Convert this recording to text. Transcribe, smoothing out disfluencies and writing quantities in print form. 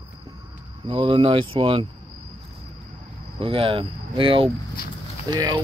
Another nice one. Look at him. Look at old.